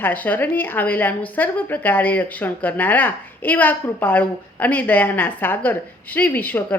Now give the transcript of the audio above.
શરણે આવેલાનું સર્વ પ્રકારે રક્ષણ કરનારા એવા કૃપાળુ અને દયાના સાગર શ્રી વિશ્વકર્મા.